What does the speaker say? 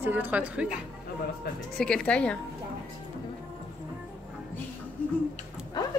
C'est deux, trois trucs. C'est quelle taille? Ah,